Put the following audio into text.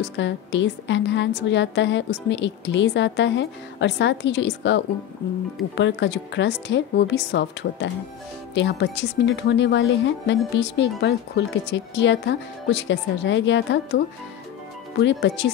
उसका taste enhance हो जाता है, उसमें एक ग्लेज़ आता है और साथ ही जो इसका ऊपर का जो क्रस्ट है वो भी सॉफ्ट होता है। तो यहाँ 25 मिनट होने वाले हैं। मैंने बीच में एक बार खोल के चेक किया था, कुछ कसर रह गया था, तो पूरे 25